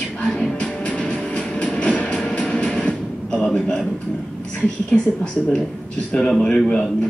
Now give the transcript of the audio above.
छुपा रहे हैं। हवा में गायब होते हैं। सर ये कैसे पॉसिबल है? जिस तरह मरे हुए आदमी।